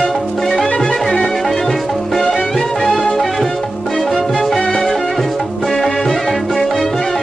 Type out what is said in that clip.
(no speech)